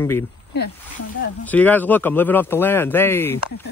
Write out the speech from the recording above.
Bean. Yeah, not bad, huh? So you guys look, I'm living off the land. Hey.